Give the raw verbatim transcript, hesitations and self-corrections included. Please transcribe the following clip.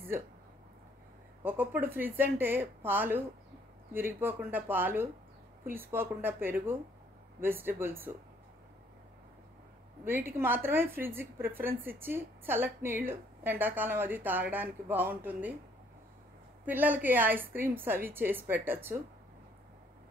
ఒకప్పుడు ఫ్రిడ్జ్ అంటే పాలు విరిగిపోకుండా పాలు, పులిసిపోకుండా పెరుగు, వెజిటబుల్స్, వీటికి మాత్రమే ఫ్రిడ్జ్కి ప్రిఫరెన్స్ ఇచ్చి చల్లటి నీళ్ళు ఎండాకాలం అది తాగడానికి బాగుంటుంది. పిల్లలకి ఐస్ క్రీమ్స్ అవి చేసి పెట్టచ్చు.